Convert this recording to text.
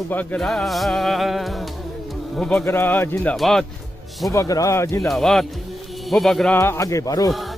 Bubagra, Bubagra zindabad, Bubagra zindabad, Bubagra age baro.